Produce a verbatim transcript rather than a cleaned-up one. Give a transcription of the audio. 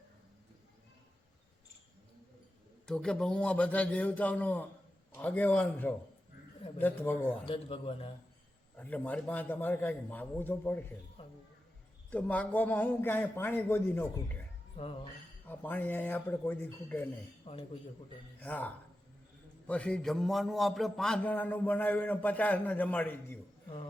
તો કે હું આ બધા દેવતાઓનો આગેવાન છું, દત્ત ભગવાન. દત્ત ભગવાન, હા. એટલે મારી પાસે તમારે કાંઈક માગવું તો પડશે. તો માગવામાં હું કે અહીંયા પાણી કોઈ દી ન ખૂટે. હા. આ પાણી અહીંયા આપણે કોઈ દી ખૂટે નહીં. પાણી કોઈ દી ખૂટે નહીં. હા. પછી જમવાનું આપણે પાંચ જણાનું બનાવીને પચાસને જમાડી દઉં. હા.